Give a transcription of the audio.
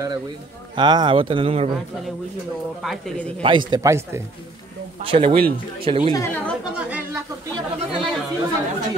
Ah, vos tenés el número, pues. Paiste, le dije. Paiste, paiste. Chele Will, Chele Will. La ropa, las tortillas, póngaselas encima.